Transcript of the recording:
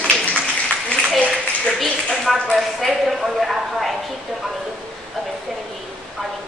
You take the beats of my breath, save them on your iPod, and keep them on the loop of infinity. Are you